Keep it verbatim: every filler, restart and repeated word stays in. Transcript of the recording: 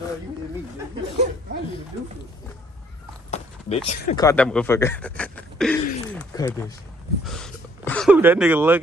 You hit me, nigga. I didn't even do shit. Bitch, caught that motherfucker. Caught this. That nigga look.